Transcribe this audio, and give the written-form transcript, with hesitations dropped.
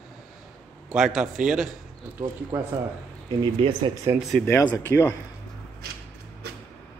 Quarta-feira, eu tô aqui com essa MB 710 aqui, ó.